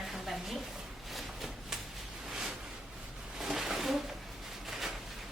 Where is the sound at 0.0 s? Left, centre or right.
Centre.